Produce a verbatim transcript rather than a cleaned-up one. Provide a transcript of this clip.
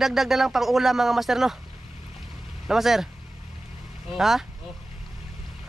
Dagdag na lang pang ulam mga master, no? No, master? Oh. Ha? Oh.